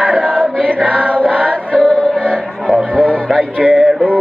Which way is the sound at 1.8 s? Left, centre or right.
Left.